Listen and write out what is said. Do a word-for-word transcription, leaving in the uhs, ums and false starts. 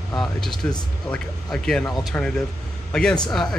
Uh, it just is like, again, alternative. Again, uh,